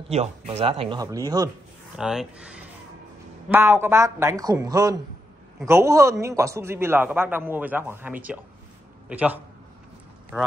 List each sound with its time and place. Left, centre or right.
0.1 s a man's voice: right; by 9.4 s centre